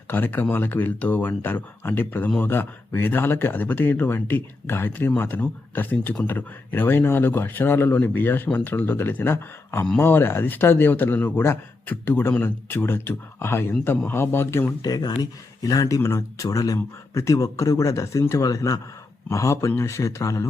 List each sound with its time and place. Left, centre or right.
0.1 s speech: left
14.8 s speech: left